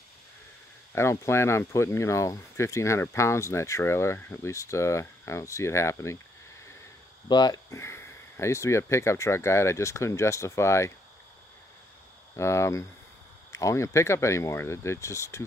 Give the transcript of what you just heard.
I don't plan on putting, you know, 1,500 pounds in that trailer. At least I don't see it happening. But I used to be a pickup truck guy, and I just couldn't justify owning a pickup anymore. They're just too